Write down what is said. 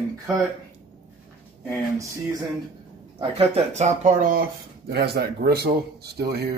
Cut and seasoned. I cut that top part off that has that gristle still here.